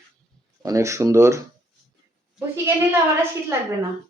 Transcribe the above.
অনেক সুন্দর। খুশিকে নিলে আমার আর শীত লাগবে না।